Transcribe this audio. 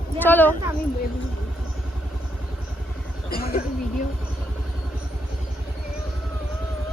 চলো। আমি ভিডিও।